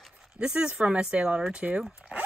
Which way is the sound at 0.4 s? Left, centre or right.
Centre.